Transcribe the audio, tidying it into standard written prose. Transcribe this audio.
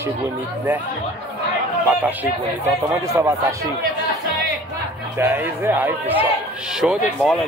Bonito, né? Abacaxi bonito. Olha o tamanho desse abacaxi. R$ 10, pessoal. Show de bola.